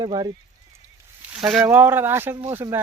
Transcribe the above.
भारी. सगळ्या वावरात अशाच मोसंबी.